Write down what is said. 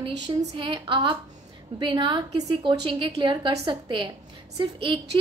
हैं आप बिना किसी कोचिंग के क्लियर कर सकते हैं। सिर्फ एक चीज़।